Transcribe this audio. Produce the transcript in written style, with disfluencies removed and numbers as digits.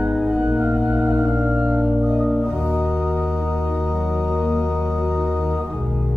(no speech)